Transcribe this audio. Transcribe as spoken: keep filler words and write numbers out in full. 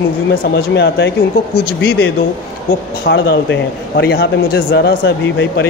Movie में समझ में आता है कि उनको कुछ भी दे दो वो फाड़ डालते हैं। और यहाँ पे मुझे ज़रा सा भी भाई।